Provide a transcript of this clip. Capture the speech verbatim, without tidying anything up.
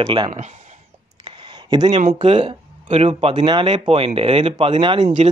ലാണ്. ഇത് നമുക്ക് ഒരു പതിനാല് പോയിൻറ്റ്, അതായത് പതിനാല് ഇഞ്ചിൽ.